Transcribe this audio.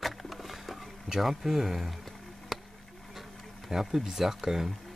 On dirait un peu... Elle est un peu bizarre quand même.